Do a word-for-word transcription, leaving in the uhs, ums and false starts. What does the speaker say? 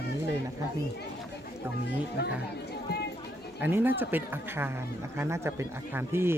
นี้เลยนะคะนี่ ตรงนี้นะคะ อันนี้น่าจะเป็นอาคารนะคะ น่าจะเป็นอาคารที่